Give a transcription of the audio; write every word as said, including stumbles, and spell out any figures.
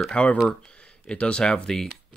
However, it does have the